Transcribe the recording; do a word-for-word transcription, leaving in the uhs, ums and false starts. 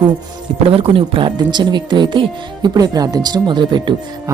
ఇప్పటివరకు నువ్వు ప్రార్థించని వ్యక్తి అయితే ఇప్పుడే ప్రార్థించడం మొదలుపెట్టు.